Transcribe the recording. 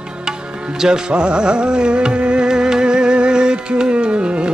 जफाएं क्यों।